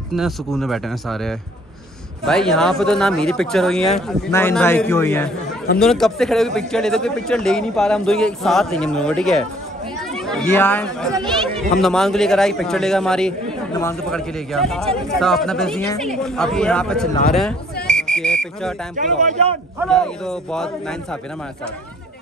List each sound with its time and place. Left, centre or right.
0.1 s a man's voice: centre
18.1 s whistle: centre
18.9 s speech: right
19.8 s a man's voice: centre